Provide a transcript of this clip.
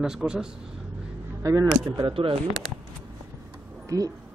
Las cosas. Ahí vienen las temperaturas, ¿no? Aquí.